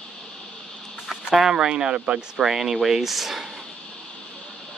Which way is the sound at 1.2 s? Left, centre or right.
Centre.